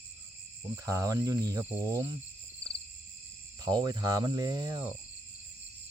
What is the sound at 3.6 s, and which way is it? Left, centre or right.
Speech, centre.